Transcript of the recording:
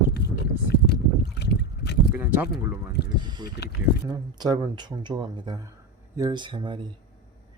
좀 보여드렸어요. 그냥 잡은 걸로만 이렇게 보여드릴게요. 잡은 총조과입니다. 13마리.